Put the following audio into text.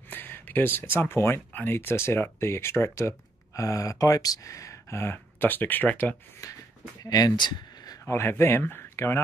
Because at some point I need to set up the extractor pipes, dust extractor, and I'll have them going up.